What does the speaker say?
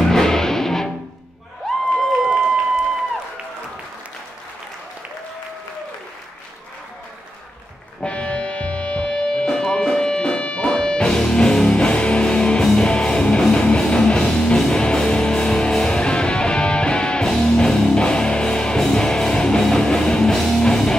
Let's close it.